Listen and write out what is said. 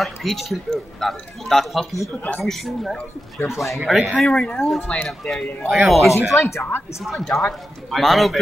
Peach can Doc Puff, can we put that on stream? They're playing. Are they playing right now? They're playing up there, yeah. Is he playing Doc? Is he playing Doc? Mono.